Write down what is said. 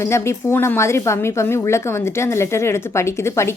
வந்து அப்படியே பூனை மாதிரி பம்மி பம்மி உள்ளக்க வந்துட்டு அந்த லெட்டரை எடுத்து படிக்குது.